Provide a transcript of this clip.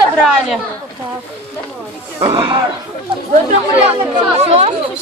Собрали.